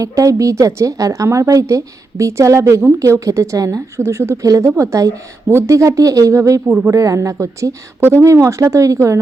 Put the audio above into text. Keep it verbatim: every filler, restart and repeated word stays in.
অনেকটাই বীজ আছে, আর আমার বাড়িতে বীজওয়ালা বেগুন কেউ খেতে চায় না, শুধু শুধু ফেলে দেবো, তাই বুদ্ধি খাটিয়ে এইভাবেই পুর ভরে রান্না করছি। প্রথমেই মশলা তৈরি করে।